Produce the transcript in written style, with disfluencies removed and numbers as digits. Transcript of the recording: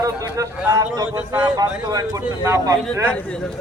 দুইটা স্থান যখন তারা বাস্তবায়ন করতে না পারছে।